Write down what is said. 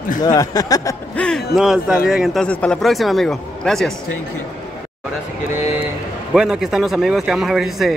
No, está bien. Entonces, para la próxima, amigo. Gracias. Thank you. Ahora si quiere. Bueno, aquí están los amigos que vamos a ver si se